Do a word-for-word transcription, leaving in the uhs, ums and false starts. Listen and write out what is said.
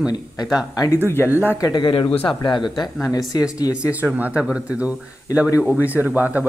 ಮನಿ, ಆಯಿತಾ? ಆ್ಯಂಡ್ ಇದು ಎಲ್ಲ ಕ್ಯಾಟಗರಿಯವ್ರಿಗೂ ಸಹ ಅಪ್ಲೈ ಆಗುತ್ತೆ. ನಾನು S C S T S C S T ಅವ್ರಿಗೆ ಮಾತ್ರ ಬರುತ್ತಿದ್ದು, ಇಲ್ಲ ಬರೀ O B C ಅವ್ರಿಗೆ ಮಾತ್ರ.